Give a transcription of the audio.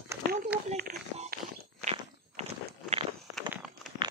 Don't look like that.